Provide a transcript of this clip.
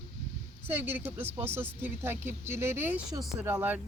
Sevgili Kıbrıs Postası TV takipçileri, şu sıralar